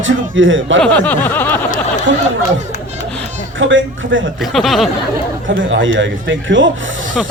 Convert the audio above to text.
지금 예, 말도 한국어로 카뱅 어때? 카뱅, 아, 예, 알겠습니다. Thank you.